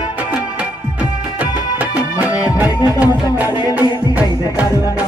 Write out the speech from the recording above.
મને ભાઈને દોસ્ત કરેલી, કઈ દે તારું.